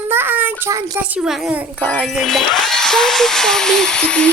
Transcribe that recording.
Çantası var karnında. Tombik tombik gidiyor.